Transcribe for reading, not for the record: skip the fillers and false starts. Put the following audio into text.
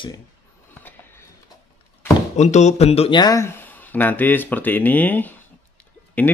Untuk bentuknya nanti seperti ini. Ini.